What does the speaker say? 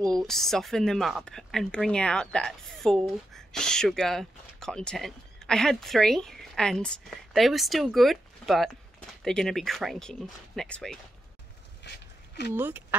Will soften them up and bring out that full sugar content. I had 3 and they were still good, but they're going to be cranking next week. Look